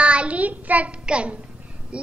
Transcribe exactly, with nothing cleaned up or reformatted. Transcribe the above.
लाली चटकन.